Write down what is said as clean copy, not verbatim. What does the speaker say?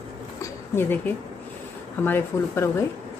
ये देखिए हमारे फूल ऊपर हो गए।